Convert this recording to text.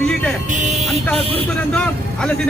ಈಟೆ. ಅಂತಹ ಗುರುತು ನಂದು ಹಲಸಿನ.